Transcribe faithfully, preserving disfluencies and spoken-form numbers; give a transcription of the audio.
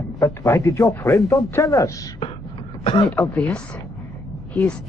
But why did your friend not tell us? Isn't it obvious? He's